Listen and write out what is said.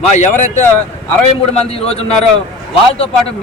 మా ఎవరైతే 63 మంది ఈ రోజు ఉన్నారో వాళ్ళతో పాటు.